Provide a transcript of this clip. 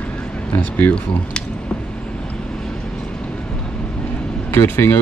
That's beautiful. Good thing.